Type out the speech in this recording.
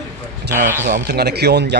자, 그래서 아무튼간에 귀여운.